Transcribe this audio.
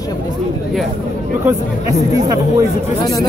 Yeah. Because STDs have always existed.